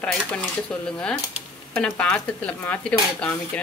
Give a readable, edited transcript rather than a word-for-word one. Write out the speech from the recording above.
Try பண்ணிவிட்டு சொல்லுங்கள். இப்போ நான் பாத்திரத்தில் மாற்றிட்டு உங்களுக்கு காமிக்கிறேன்.